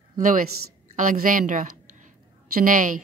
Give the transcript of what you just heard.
Lewis, Alexandra, Janae.